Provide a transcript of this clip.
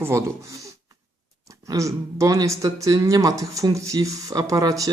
powodu. Bo niestety nie ma tych funkcji w aparacie.